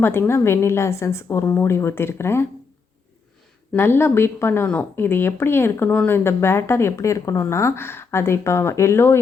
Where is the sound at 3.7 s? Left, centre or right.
Left.